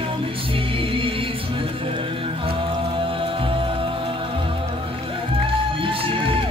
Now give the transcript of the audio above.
She's with her heart. You see.